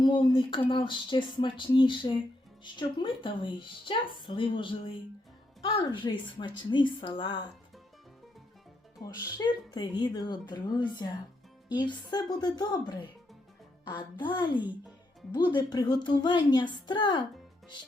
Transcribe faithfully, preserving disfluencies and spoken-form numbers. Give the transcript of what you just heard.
Мовний канал ще смачніше, щоб ми та ви щасливо жили. А вже й смачний салат. Поширте відео друзям, і все буде добре. А далі буде приготування страв.